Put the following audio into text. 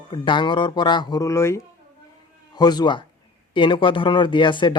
ডাঙৰৰ পৰা সৰুলৈ সজোৱা, এনেকুৱা ধৰণৰ দিয়া আছে।